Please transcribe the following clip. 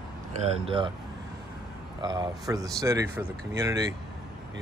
And for the city, for the community.